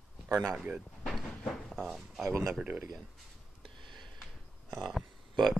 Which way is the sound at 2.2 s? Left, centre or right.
Right.